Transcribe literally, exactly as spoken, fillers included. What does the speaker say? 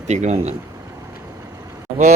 എത്തിക്കണമെന്നാണ്. അപ്പോൾ.